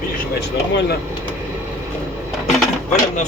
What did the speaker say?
Більш-менш нормально. Беремо.